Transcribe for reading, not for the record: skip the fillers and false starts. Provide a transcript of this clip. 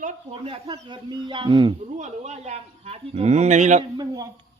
รถผมเนี่ย ถ้าเกิดมียางรั่วหรือว่ายางหาที่ ไม่มีหรอก ไม่ห่วง